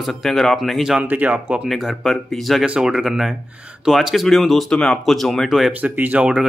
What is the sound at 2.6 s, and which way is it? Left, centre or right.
Speech, right.